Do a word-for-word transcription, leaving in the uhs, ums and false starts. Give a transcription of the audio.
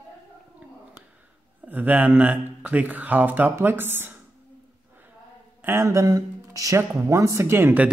Then click half duplex and then check once again that